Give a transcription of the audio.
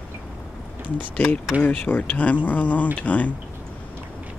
And stayed for a short time or a long time.